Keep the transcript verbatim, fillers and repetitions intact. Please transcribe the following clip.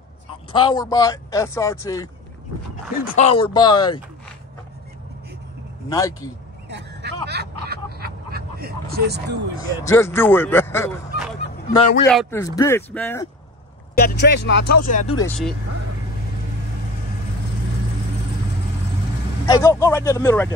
Powered by S R T. He powered by Nike. Just do it, goddamn. Just do it, man. Just do it. Fuck it. Man, we out this bitch, man. Got the traction. I told you how to do that shit. Hey, go go right there in the middle right there.